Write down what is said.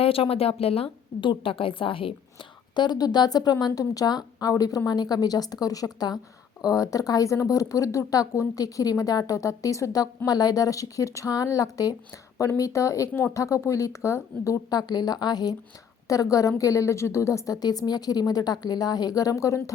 याच्यामध्ये आपल्याला दूध टाकायचं आहे. तर दुधाचं प्रमाण तुमच्या आवडीप्रमाणे कमी जास्त करू शकता. तर काही जण भरपूर दूध टाकून ते खिरीमध्ये आटवतात, तीसुद्धा मलाईदार अशी खीर छान लागते. पण मी तर एक मोठा कप होईल इतकं दूध टाकलेलं आहे. तर गरम केलेलं जे दूध असतं तेच मी या खिरीमध्ये टाकलेलं आहे. गरम करून.